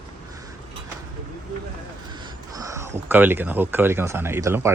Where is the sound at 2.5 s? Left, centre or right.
Centre.